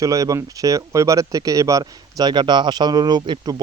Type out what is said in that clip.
এবং সে ওইবারের থেকে এবার জায়গাটা আশানুরূপ একটু।